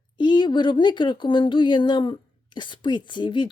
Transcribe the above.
І виробник рекомендує нам спиці від